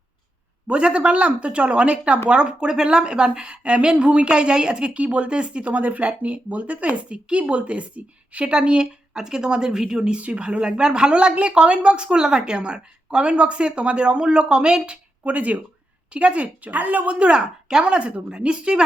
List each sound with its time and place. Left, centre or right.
0.7 s a woman's voice: right
8.4 s a woman's voice: right
10.2 s a woman's voice: right
15.2 s a woman's voice: right
17.2 s a woman's voice: right